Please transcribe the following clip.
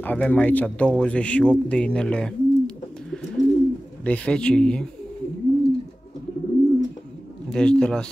Avem aici 28 de inele de FCI, deci de la